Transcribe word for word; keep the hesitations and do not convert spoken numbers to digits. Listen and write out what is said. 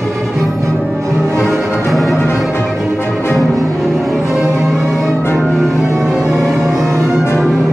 (no speech)